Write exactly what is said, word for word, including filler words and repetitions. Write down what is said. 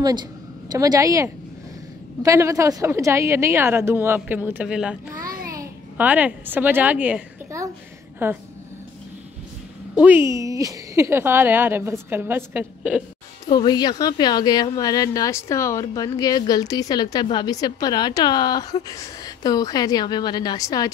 समझ समझ आई है? पहले बताओ, समझ आई है? नहीं आ रहा धुआं आपके मुंह से फिलहाल? आ रहा है, समझ आ गया है? हाँ, उई, आ रहा है, आ रहा है, बस कर, बस कर। तो भाई, यहाँ पे आ गया हमारा नाश्ता और बन गया, गलती से लगता है भाभी से, पराठा। तो खैर, यहाँ पे हमारा नाश्ता।